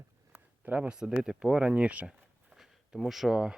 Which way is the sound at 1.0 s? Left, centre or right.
Centre.